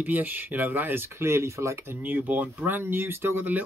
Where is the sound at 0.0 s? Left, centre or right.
Right.